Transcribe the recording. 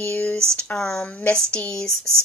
Used Misty's.